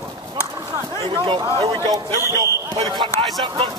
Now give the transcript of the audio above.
There we go. There we go. There we go. Play the cut. Eyes up. Go.